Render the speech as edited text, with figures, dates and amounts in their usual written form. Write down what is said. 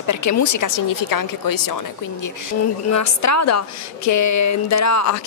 Perché musica significa anche coesione, quindi una strada che darà a